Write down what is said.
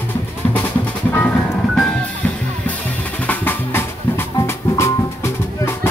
(no speech)